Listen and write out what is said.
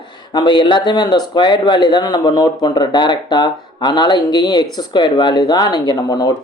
நம்ம எல்லாத்தையுமே அந்த ஸ்கொயர்ட் வேல்யூ தானே நம்ம நோட் பண்ணுறோம் டேரெக்டாக. அதனால் இங்கேயும் X squared value தான் இங்கே நம்ம நோட்.